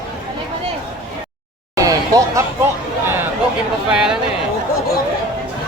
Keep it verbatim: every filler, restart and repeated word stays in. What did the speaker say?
โก๊ะครับโก๊ะอ่าโก๊ะกินกาแฟแล้วเนี่ย